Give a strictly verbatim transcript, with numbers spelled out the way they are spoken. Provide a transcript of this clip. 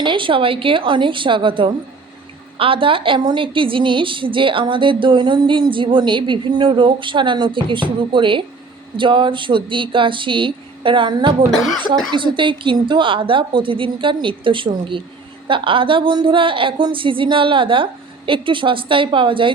সবাইকে অনেক স্বাগতম। আদা এমন একটি জিনিস যে আমাদের দৈনন্দিন জীবনে বিভিন্ন রোগ সারানো থেকে শুরু করে জ্বর, সর্দি, কাশি, রান্না বলুন, সব কিছুতেই কিন্তু আদা প্রতিদিনকার নিত্যসঙ্গী। তা আদা বন্ধুরা এখন সিজনাল আদা একটু সস্তায় পাওয়া যায়।